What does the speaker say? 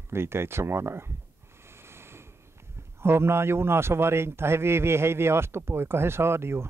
Lite som var. Om na Jonas och var inte, he vi astu poika, he sa det ju.